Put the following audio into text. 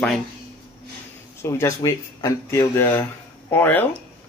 Fine. So we just wait until the oil.